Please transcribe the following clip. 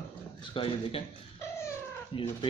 इसका ये देखें, ये जो।